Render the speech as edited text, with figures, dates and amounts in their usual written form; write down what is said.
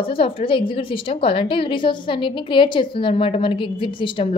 After the execute system call. అంటే resources అన్నిటిని create చేస్తుంది అనమాట మనకి ఎగ్జిట్ సిస్టంలో.